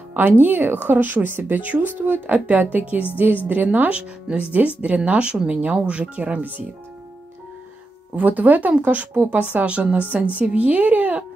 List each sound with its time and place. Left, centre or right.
0.1 s speech: right
3.9 s speech: right
8.2 s speech: right